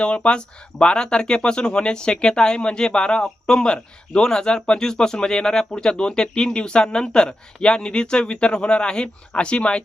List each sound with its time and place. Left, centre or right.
0.0 s speech: left